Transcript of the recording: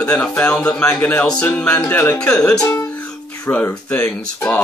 But then I found that Manga Nelson Mandela could throw things far.